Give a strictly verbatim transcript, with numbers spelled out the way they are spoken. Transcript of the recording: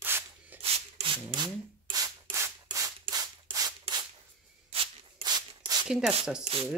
네. 스킨답서스.